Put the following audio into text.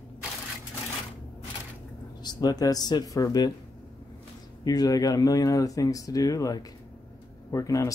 Just let that sit for a bit. Usually I got a million other things to do, like working on a